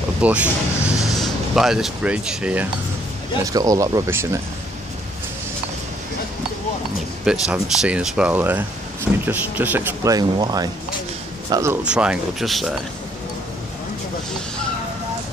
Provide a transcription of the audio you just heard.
A bush by this bridge here, and it's got all that rubbish in it. Bits I haven't seen as well there. Can you just explain why? That little triangle just there.